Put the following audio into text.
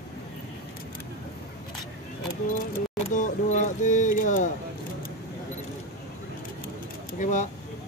1, 2, 3. Oke, Pak.